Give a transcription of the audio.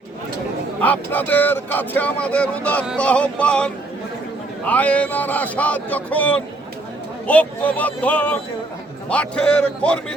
আপনাদের কাছে আমাদের উদাত্ত আহ্বান, আইন আর আসাদ যখন ঐক্যবদ্ধ, মাঠের কর্মী।